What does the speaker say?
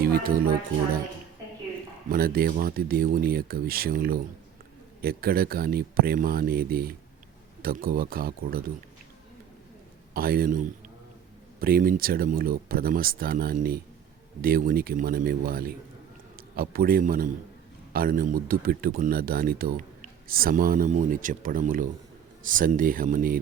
జీవితంలో కూడా మన దేవాతి దేవుని యొక్క విషయంలో ఎక్కడ కానీ ప్రేమ అనేది తక్కువ కాకూడదు. ఆయనను ప్రేమించడములో ప్రథమ స్థానాన్ని దేవునికి మనమివ్వాలి. అప్పుడే మనం ఆయనను ముద్దు పెట్టుకున్న దానితో సమానము అని చెప్పడములో సందేహమనేది.